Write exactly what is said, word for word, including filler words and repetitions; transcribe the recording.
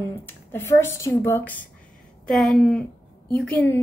The first two books, then you can.